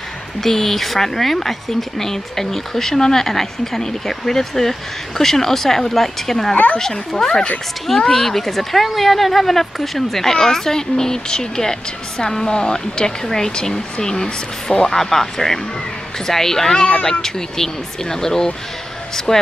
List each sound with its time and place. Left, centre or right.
0.4 s speech: centre
6.5 s speech: left
6.8 s speech: centre
8.1 s speech: centre